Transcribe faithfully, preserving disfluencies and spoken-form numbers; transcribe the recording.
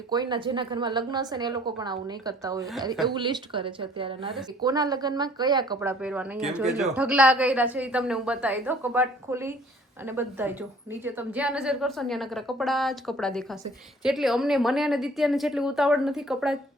કોઈના જેના ઘરમાં લગ્ન હશે ને એ લોકો પણ આવું નહીં કરતા હોય એવું લિસ્ટ કરે છે અત્યારે નરેશ. કોના લગ્નમાં કયા કપડાં પહેરવાના, અહીંયા જોઈ લો, કેમ કે જો. ઢગલા કર્યા છે એ તમને હું બતાવી દઉં. કબાટ ખોલી અને બધાય જો નીચે તમે જ્યાં નજર કરશો ને ત્યાં નકરા કપડાં જ કપડાં દેખાશે. જેટલી અમને, મને અને દિત્યાને જેટલી ઉતાવળ નથી કપડાં.